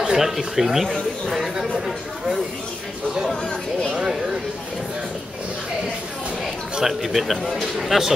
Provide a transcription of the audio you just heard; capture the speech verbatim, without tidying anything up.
Slightly creamy. Slightly bitter. That's